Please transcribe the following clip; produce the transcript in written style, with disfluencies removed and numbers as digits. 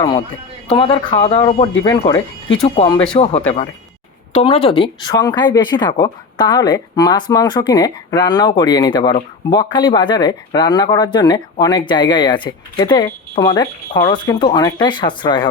মধ্যে। তোমাদের খাওয়া দাওয়ার উপর ডিপেন্ড করে কিছু কম বেশিও হতে পারে। তোমরা যদি সংখ্যায় বেশি থাকো তাহলে মাছ মাংস কিনে রান্নাও করিয়ে নিতে পারো। বকখালি বাজারে রান্না করার জন্যে অনেক জায়গাই আছে, এতে তোমাদের খরচ কিন্তু অনেকটাই সাশ্রয় হবে।